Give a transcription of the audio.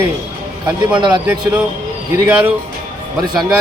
కంది మండల అధ్యక్షులు గిరిగారు, మరి.